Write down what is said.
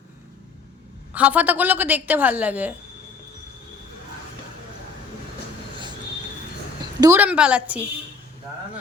হাফাতা করলে ওকে দেখতে ভাল লাগে। দূর, আমি পালাচ্ছি।